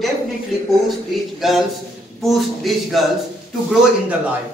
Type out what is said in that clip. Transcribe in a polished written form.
Definitely push these girls to grow in the life.